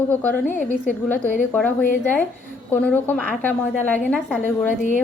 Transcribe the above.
উপকরণে এই বিস্কিটগুলো তৈরি করা হয়ে যায়। কোনো রকম আটা ময়দা লাগে না, চালের গুঁড়া দিয়ে।